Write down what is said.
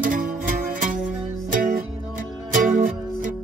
Como este sentido jamás.